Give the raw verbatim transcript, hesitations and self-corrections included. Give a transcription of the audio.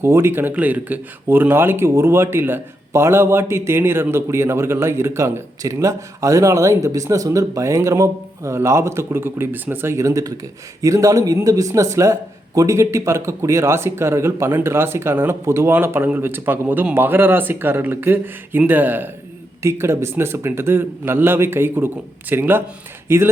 கோடிக்கணக்கில் இருக்குது. ஒரு நாளைக்கு ஒரு வாட்டி இல்லை, பல வாட்டி தேநீர் அருந்தக்கூடிய நபர்கள்லாம் இருக்காங்க. சரிங்களா? அதனால தான் இந்த பிஸ்னஸ் வந்து பயங்கரமாக லாபத்தை கொடுக்கக்கூடிய பிஸ்னஸாக இருந்துகிட்ருக்கு. இருந்தாலும் இந்த பிஸ்னஸில் கொடிகட்டி பறக்கக்கூடிய ராசிக்காரர்கள் பன்னெண்டு ராசிக்காரனான பொதுவான பலன்கள் வச்சு பார்க்கும்போது மகர ராசிக்காரர்களுக்கு இந்த டீக்கடை பிஸ்னஸ் அப்படின்றது நல்லாவே கை கொடுக்கும். சரிங்களா? இதில்.